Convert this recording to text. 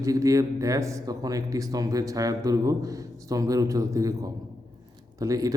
Degree এর dash তখন একটি স্তম্ভের ছায়ার দৈর্ঘ্য স্তম্ভের উচ্চতা থেকে কম। তাহলে এটা।